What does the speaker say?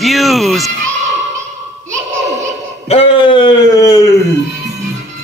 Views. Hey!